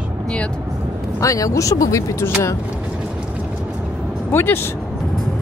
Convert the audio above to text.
Нет. Аня, лучше бы выпить уже. Будешь?